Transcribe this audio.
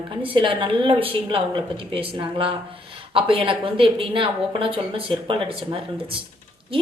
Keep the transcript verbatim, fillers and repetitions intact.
சில நல்ல விஷயங்களை அவங்கள பற்றி பேசினாங்களா? அப்போ எனக்கு வந்து எப்படின்னா, ஓப்பனாக சொல்லணும்னா செருப்பால் அடித்த மாதிரி இருந்துச்சு.